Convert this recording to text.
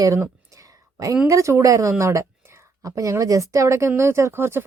ആയിരുന്നു. ഭയങ്കര ചൂടായിരുന്നു അന്ന് അവിടെ. അപ്പോൾ ഞങ്ങൾ ജസ്റ്റ് അവിടേക്ക് ഒന്ന് കുറച്ച്.